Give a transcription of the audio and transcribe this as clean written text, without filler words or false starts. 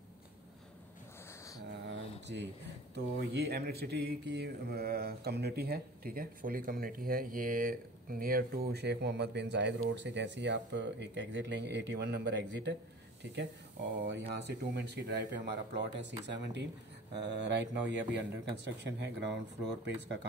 जी, तो ये emirate city की कम्युनिटी है, ठीक है, फुली कम्युनिटी है। ये near to Sheikh Mohammed bin Zayed road से जैसे ही आप एक एग्जिट लेंगे, 81 नंबर एग्जिट है, ठीक है। और यहाँ से 2 मिनट्स की ड्राइव पे हमारा प्लॉट है C17। Right now ये अभी अंडर कंस्ट्रक्शन है, ग्राउंड फ्लोर पे इसका।